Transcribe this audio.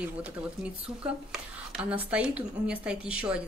Вот эта вот Мицука. Она стоит, у меня стоит еще один.